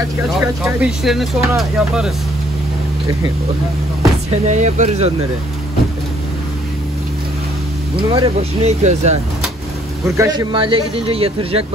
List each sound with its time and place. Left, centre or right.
0.4 s speech: centre
4.5 s speech: right
8.1 s a man's voice: centre